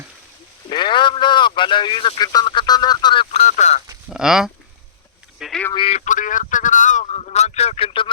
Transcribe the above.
ఏం లేదు, భలే ఇది కింటలు కింటలు ఏరుతారు ఇప్పుడైతే. ఆ? ఇప్పుడు ఏరితే కన్నా ఒక మంచిగా కింట.